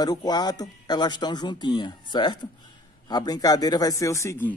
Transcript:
4, elas estão juntinhas, certo? A brincadeira vai ser o seguinte.